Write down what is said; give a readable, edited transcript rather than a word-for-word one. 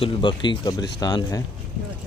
बकी कब्रिस्तान है।